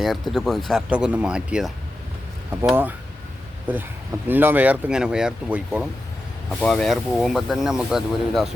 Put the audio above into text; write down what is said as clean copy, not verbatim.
വേർത്തിട്ട് ഇപ്പോൾ ഷർട്ടൊക്കെ ഒന്ന് മാറ്റിയതാണ്. അപ്പോൾ ഒരു നല്ല വേർത്ത് ഇങ്ങനെ വേർത്ത് പോയിക്കോളും. അപ്പോൾ ആ വേർപ്പ് പോകുമ്പോൾ തന്നെ നമുക്ക് അതുപോലെ ഒരു.